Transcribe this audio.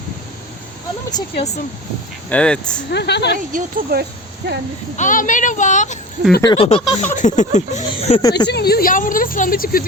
Anı mı çekiyorsun? Evet. YouTuber kendisi. Aa, merhaba. Saçım yağmurdan ıslandığı için kötü.